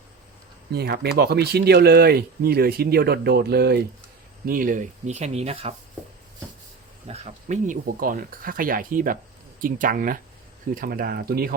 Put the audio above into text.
นี่ครับเมนบอร์ดเขามีชิ้นเดียวเลย นี่เลยชิ้นเดียวโดดๆเลย นี่เลยมีแค่นี้นะครับ ไม่มีอุปกรณ์ค่าขยายที่แบบจริงจังนะ คือธรรมดาตัวนี้เขา